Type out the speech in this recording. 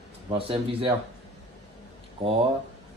Vào xem video. Có.